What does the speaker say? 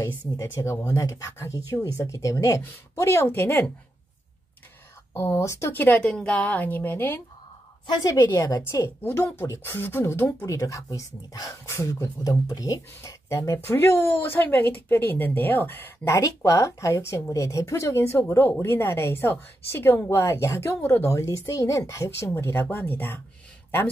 있습니다. 제가 워낙에 박하게 키우고 있었기 때문에 뿌리 형태는 스토키라든가 아니면은 산세베리아 같이 우동뿌리, 굵은 우동뿌리를 갖고 있습니다. 굵은 우동뿌리. 그 다음에 분류 설명이 특별히 있는데요. 나리과 다육식물의 대표적인 속으로 우리나라에서 식용과 약용으로 널리 쓰이는 다육식물이라고 합니다.